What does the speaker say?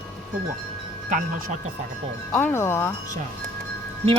ขั้วบวกกันเขาช็อตกับฝากระโปรง อ๋อเหรอ ใช่ มี